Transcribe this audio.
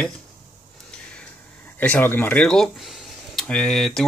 Es a lo que me arriesgo. Tengo